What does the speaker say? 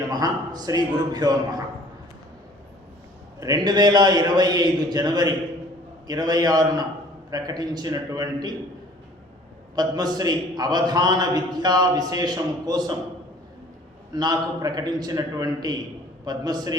నమః. శ్రీ గురుభ్యో నమః. 2025 జనవరి 26న ప్రకటించినటువంటి పద్మశ్రీ అవధాన విద్యా విశేషము కోసం నాకు ప్రకటించినటువంటి పద్మశ్రీ.